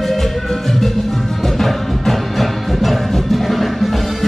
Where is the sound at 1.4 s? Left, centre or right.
Centre.